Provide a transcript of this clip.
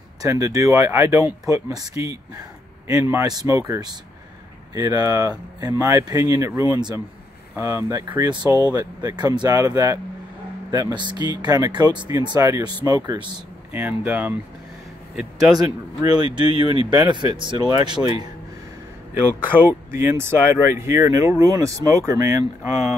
Tend to do. I don't put mesquite in my smokers. It, in my opinion, it ruins them. That creosol that comes out of that mesquite kind of coats the inside of your smokers, and it doesn't really do you any benefits. It'll coat the inside right here, and it'll ruin a smoker, man.